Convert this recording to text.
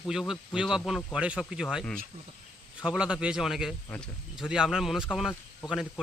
পুজো পার্বণ করে, সব কিছু হয়, সফলতা পেয়েছে অনেকে। আচ্ছা। যদি আপনার মনস্কামনা ওখানে।